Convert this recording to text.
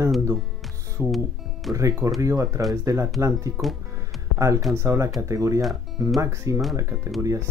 Su recorrido a través del Atlántico, ha alcanzado la categoría máxima, la categoría.